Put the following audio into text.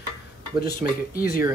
But just to make it easier